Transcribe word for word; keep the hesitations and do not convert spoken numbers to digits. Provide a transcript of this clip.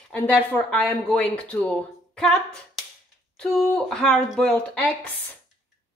And therefore I am going to cut two hard-boiled eggs.